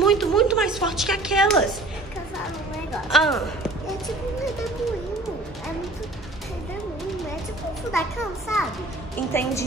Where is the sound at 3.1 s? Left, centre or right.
Centre.